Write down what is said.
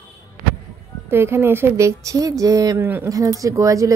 তো এখানে এসে দেখছি যে এখানে হচ্ছে গোয়াজুলে।